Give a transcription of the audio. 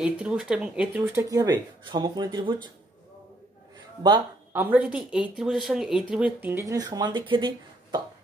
এই ত্রিভুজটা এবং এই ত্রিভুজটা কী হবে? সমকোণী ত্রিভুজ। বা আমরা যদি এই ত্রিভুজের সঙ্গে এই ত্রিভুজের তিনটে জিনিস সমান দেখিয়ে দিই,